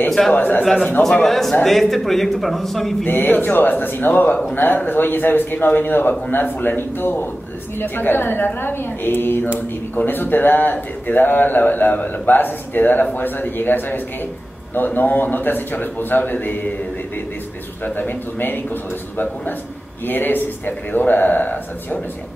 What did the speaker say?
O sea, las posibilidades de este proyecto para nosotros son infinitas. De hecho, hasta si no va a vacunar, oye, ¿sabes qué? No ha venido a vacunar fulanito. Y le falta la de la rabia. Y con eso te da la base y te da la fuerza de llegar, ¿sabes qué? No te has hecho responsable de sus tratamientos médicos o de sus vacunas y eres acreedor a sanciones, ¿eh?